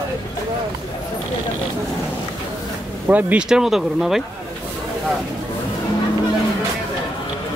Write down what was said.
প্রায় 20টার মতো করুন না ভাই?